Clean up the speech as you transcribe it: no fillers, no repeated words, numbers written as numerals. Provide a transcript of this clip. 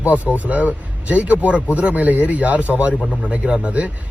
Pass ஹவுஸ்ல ஜெயிக்க போற குதிரை மேல ஏறி யார் சவாரி பண்ணணும்னு நினைக்கிறாருன்னது.